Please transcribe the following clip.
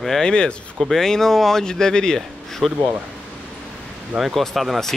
É aí mesmo, ficou bem aí onde deveria. Show de bola. Dá uma encostada na cinta.